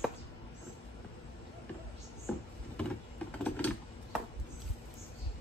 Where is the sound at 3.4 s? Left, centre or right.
Centre.